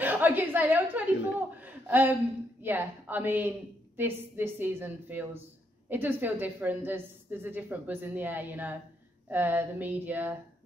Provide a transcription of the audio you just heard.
I keep saying I'm 24. Yeah, I mean, this season does feel different. There's a different buzz in the air, you know. The media,